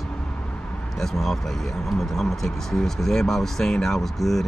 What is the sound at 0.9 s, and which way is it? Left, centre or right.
Speech, centre.